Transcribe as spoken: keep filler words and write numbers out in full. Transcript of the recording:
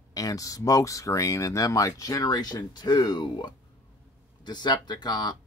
and Smokescreen, and then my Generation two Decepticon.